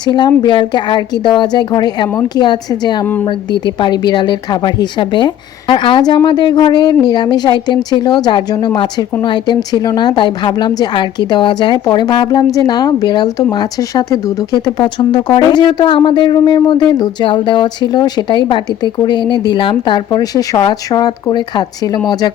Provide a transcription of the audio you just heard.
ছিলাম বিড়ালকে আর কি দেওয়া যায়, ঘরে এমন কি আছে যে আমরা দিতে পারি বিড়ালের খাবার হিসাবে। আর আজ আমাদের ঘরে নিরামিষ আইটেম ছিল, যার জন্য মাছের কোনো আইটেম ছিল না। তাই ভাবলাম যে আর কি দেওয়া যায়। পরে ভাবলাম যে না, বিড়াল তো মাছের সাথে দুধও খেতে পছন্দ করে। যেহেতু আমাদের রুমের মধ্যে দুধ জাল দেওয়া ছিল, সেটাই বাটিতে করে এনে দিলাম। তারপরে সে সরাত সরাত করে খাচ্ছিল মজা।